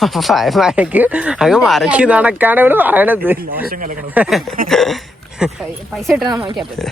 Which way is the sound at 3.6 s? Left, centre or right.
Right.